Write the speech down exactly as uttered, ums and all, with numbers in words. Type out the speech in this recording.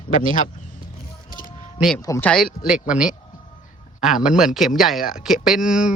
แบบนี้ครับ นี่ผมใช้เหล็กแบบนี้ อ่า มันเหมือนเข็มใหญ่อะเข็มเป็น